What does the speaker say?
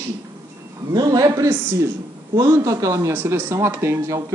Não é preciso. Quanto aquela minha seleção atende ao que